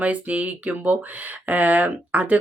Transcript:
സ്നേഹിക്കുമ്പോൾ അത്.